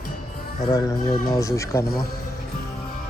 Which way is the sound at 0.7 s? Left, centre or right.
Centre.